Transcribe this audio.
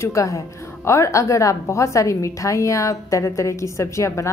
चुका है। और अगर आप बहुत सारी मिठाइयाँ, तरह तरह की सब्जियाँ बना